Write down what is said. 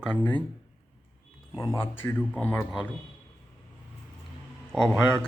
নেই, তোমার মাতৃরূপ আমার ভালো। অভয়াকে।